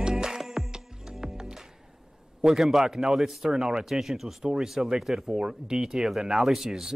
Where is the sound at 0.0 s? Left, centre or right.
Centre.